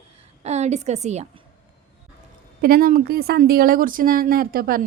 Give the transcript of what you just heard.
Discuss ചെയ്യാം. പിന്നെ നമുക്ക് സന്ധികളെ കുറിച്ച് നേരത്തെ പറഞ്ഞു.